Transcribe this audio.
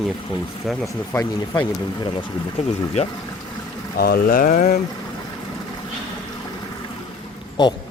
W Końsce. Znaczy no fajnie, nie fajnie, bo wybieram naszego bocznego żółwia, ale... O!